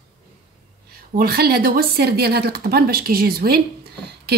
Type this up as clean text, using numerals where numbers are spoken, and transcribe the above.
والخل هذا هو السر ديال هذا القطبان باش كيجي زوين.